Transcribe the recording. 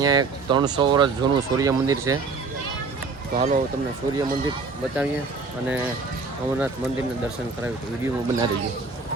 અહીંયા એક 300 વર્ષ જૂનું સૂર્ય મંદિર છે. તો હાલો તમને સૂર્ય મંદિર બતાવીએ અને અમરનાથ મંદિરના દર્શન કરાવીએ. તો વિડીયોમાં બના રહીએ.